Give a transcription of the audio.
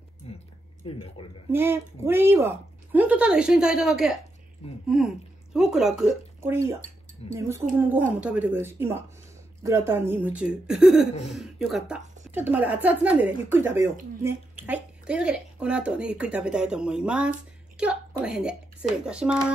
うん。いいね、これね。ね、これいいわ。ほんとただ一緒に炊いただけ。うん。すごく楽。これいいや。ね、息子くんもご飯も食べてくれるし、今、グラタンに夢中。よかった。ちょっとまだ熱々なんでね、ゆっくり食べよう。ね。はい。というわけで、この後ね、ゆっくり食べたいと思います。今日はこの辺で失礼いたします。